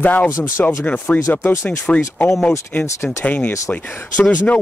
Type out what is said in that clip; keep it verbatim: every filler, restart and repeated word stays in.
Valves themselves are gonna freeze up. Those things freeze almost instantaneously. So there's no